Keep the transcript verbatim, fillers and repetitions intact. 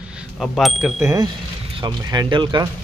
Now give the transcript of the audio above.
अब बात करते हैं हम हैंडल का।